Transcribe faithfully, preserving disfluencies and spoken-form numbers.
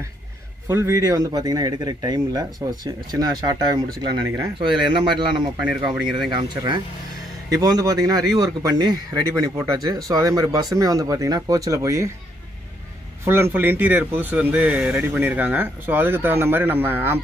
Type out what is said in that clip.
Full video வந்து பார்த்தீங்கன்னா எடுக்கிற டைம் இல்லை. ஸோ சின்ன ஷார்ட்டாகவே முடிச்சுக்கலாம்னு நினைக்கிறேன். ஸோ இதில் எந்த மாதிரிலாம் நம்ம பண்ணியிருக்கோம் அப்படிங்கிறதையும் காமிச்சிடுறேன். இப்போ வந்து பார்த்தீங்கன்னா ரீஒர்க் பண்ணி ரெடி பண்ணி போட்டாச்சு. ஸோ அதே மாதிரி பஸ்ஸுமே வந்து பார்த்தீங்கன்னா கோச்சில் போய் full and full interior புதுசு வந்து ரெடி பண்ணியிருக்காங்க. ஸோ அதுக்கு தகுந்த மாதிரி நம்ம ஆம்ப்.